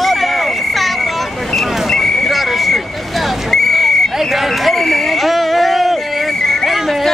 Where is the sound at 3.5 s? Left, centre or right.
Centre.